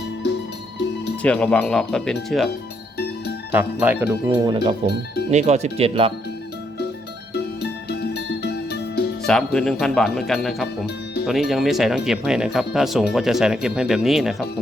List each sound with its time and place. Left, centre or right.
1.2 s speech: centre
3.5 s speech: centre
4.4 s speech: centre
7.3 s music: left
9.2 s speech: centre